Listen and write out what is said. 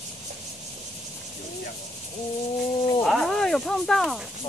哦，啊，有碰到。